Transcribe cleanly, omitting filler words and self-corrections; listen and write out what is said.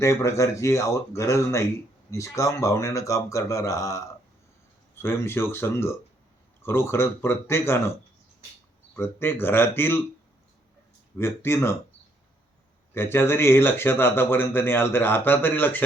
कोणत्याही प्रकारची गरज नाही. निष्काम भावनेनं काम करणारा हा स्वयंसेवक संघ खरोखरच प्रत्येकानं, प्रत्येक घरातील व्यक्तीनं त्याच्या जरी हे लक्षात आतापर्यंत नाही आलं तरी आता तरी लक्षात.